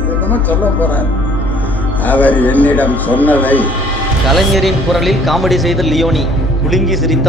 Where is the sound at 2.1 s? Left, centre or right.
Left.